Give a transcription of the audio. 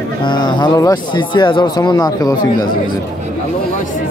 Halolash 33,000 somon narxi do'stlar.